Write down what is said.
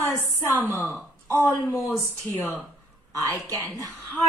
Summer almost here. I can